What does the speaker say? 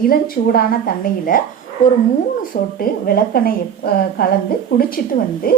இளஞ்சூடான தண்ணியில் ஒரு 3 சொட்டு விளக்கெண்ணெய் கலந்து குடிச்சிட்டு வந்து.